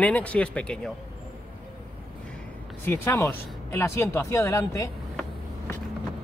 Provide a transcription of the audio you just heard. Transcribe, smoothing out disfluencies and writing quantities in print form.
Enex sí es pequeño. Si echamos el asiento hacia adelante,